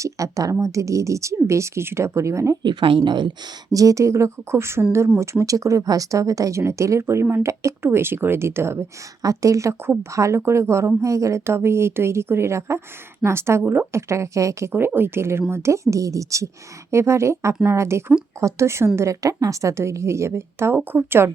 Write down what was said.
আর তার মধ্যে দিয়ে দিচ্ছি বেশ কিছুটা পরিমাণে রিফাইন অয়েল। যেহেতু এগুলো খুব সুন্দর মুচমুচে করে ভাজতে হবে, তাই জন্য তেলের পরিমাণটা একটু বেশি করে দিতে হবে। আর তেলটা খুব ভালো করে গরম হয়ে গেলে তবেই এই তৈরি করে রাখা নাস্তাগুলো একটা একে একে করে ওই তেলের মধ্যে দিয়ে দিচ্ছি। এবারে আপনারা দেখুন কত সুন্দর একটা নাস্তা তৈরি হয়ে যাবে, তাও খুব চট।